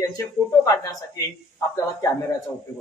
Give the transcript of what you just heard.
यांचे फोटो काढण्यासाठी आपल्याला कॅमेऱ्याचा उपयोग.